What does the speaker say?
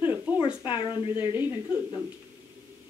Put a forest fire under there to even cook them.